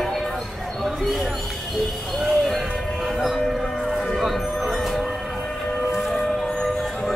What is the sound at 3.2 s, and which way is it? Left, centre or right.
Music, centre.